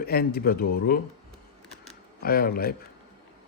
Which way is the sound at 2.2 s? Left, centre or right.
Left.